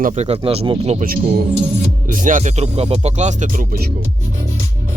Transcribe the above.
Наприклад, нажму кнопочку "зняти трубку" або "покласти трубочку".